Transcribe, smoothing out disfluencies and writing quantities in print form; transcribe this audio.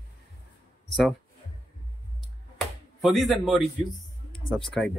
So For these and more reviews, subscribe.